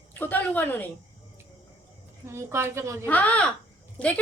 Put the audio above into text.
কোথাও লুকানো নেই। হ্যাঁ, দেখে।